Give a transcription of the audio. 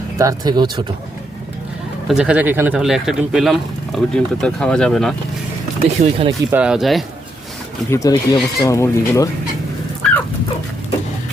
তার থেকেও ছোট। তো দেখা যাক, এখানে তাহলে একটা ডিম পেলাম, ওই ডিমটা তো আর খাওয়া যাবে না। দেখি ওইখানে কি পাওয়া যায়, ভিতরে কি অবস্থা আমার মুরগিগুলোর।